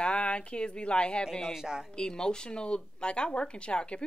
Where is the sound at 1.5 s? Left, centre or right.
Centre.